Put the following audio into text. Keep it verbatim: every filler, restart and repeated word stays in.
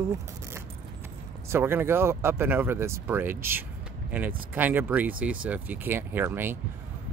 So we're gonna go up and over this bridge, and it's kind of breezy, so if you can't hear me.